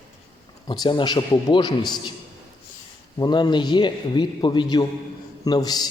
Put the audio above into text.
Оця наша побожність, вона не є відповіддю на всі.